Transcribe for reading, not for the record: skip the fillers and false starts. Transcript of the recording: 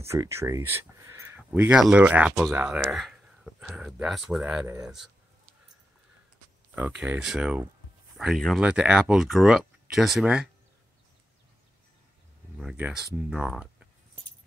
Fruit trees. We got little apples out there. That's what that is. Okay, so are you going to let the apples grow up, Jessimae? I guess not.